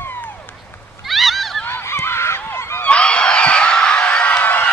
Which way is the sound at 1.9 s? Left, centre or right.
Left.